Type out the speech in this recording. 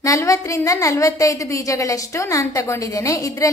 40ರಿಂದ 45 ಬೀಜಗಳಷ್ಟು ನಾನು ತಗೊಂಡಿದ್ದೇನೆ. ಇದರಲ್ಲಿ.